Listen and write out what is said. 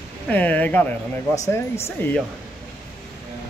É, galera, o negócio é isso aí, ó.